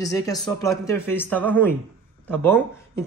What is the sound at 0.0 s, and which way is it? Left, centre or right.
A man's voice, centre.